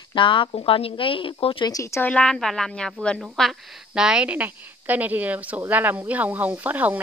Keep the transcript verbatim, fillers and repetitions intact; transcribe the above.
Đó, cũng có những cái cô chú anh chị chơi lan và làm nhà vườn đúng không ạ? Đấy, đây này, cây này thì sổ ra là mũi hồng hồng phớt hồng này.